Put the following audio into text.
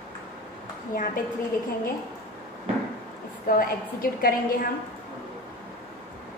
यहाँ पे 3 लिखेंगे, इसको एग्जीक्यूट करेंगे हम।